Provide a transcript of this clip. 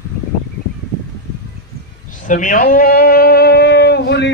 Sami Allahu.